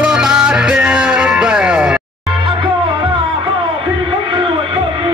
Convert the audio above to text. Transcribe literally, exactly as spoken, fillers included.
'Em I'd been there.